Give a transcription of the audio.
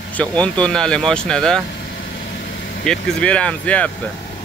O'sha 10 tonnali mashinada yetkazib beramiz deyapti.